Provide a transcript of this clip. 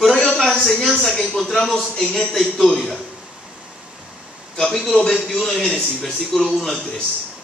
Pero hay otra enseñanza que encontramos en esta historia. Capítulo 21 de Génesis, versículo 1 al 3.